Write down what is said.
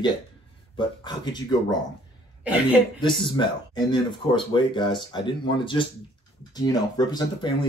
Get. But how could you go wrong? I mean, this is metal. And then, of course, wait, guys, I didn't want to just, you know, represent the family.